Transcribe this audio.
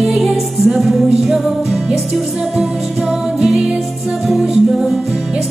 Nie jest za późno, jest już za późno, nie jest za późno. Jest.